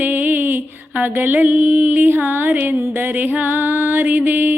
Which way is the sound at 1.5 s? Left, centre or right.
Right.